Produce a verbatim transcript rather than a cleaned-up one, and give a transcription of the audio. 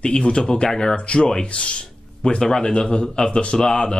The evil doppelganger of Joyce with the running of, of the Solana.